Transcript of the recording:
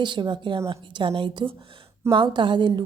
সেবকেরা মাকে জানাইত। মাও তাহাদের।